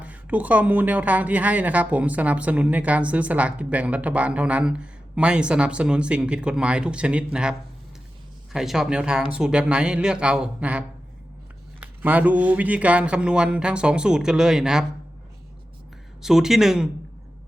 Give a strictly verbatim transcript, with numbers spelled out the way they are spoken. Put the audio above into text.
ทุกข้อมูลแนวทางที่ให้นะครับ ผมสนับสนุนในการซื้อสลากกินแบ่งรัฐบาลเท่านั้น ไม่สนับสนุนสิ่งผิดกฎหมายทุกชนิดนะครับ ใครชอบแนวทางสูตรแบบไหนเลือกเอานะครับ มาดูวิธีการคำนวณทั้ง สอง สูตรกันเลยนะครับ สูตรที่ หนึ่ง